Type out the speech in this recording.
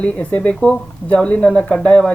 ಎಸೆಯಬೇಕು. Javelin ಅನ್ನು ಕಡ್ಡಾಯವಾಗಿ.